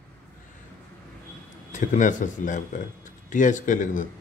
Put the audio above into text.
Thickness है slab का, TH का लिख देते।